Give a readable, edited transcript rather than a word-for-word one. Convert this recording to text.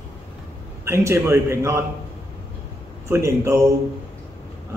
弟兄姊妹平安，歡迎到。